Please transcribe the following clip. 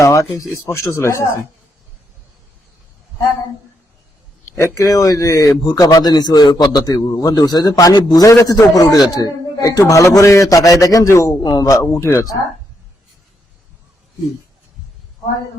আমাকে স্পষ্ট চলে এসেছে। একেবারে ওই যে ভুরকা বাঁধে নিচে ওই পদ্মাতে ওখান থেকে উঠছে, যে পানি বোঝাই যাচ্ছে যে উপরে উঠে যাচ্ছে। একটু ভালো করে তাকাই দেখেন যে উঠে যাচ্ছে।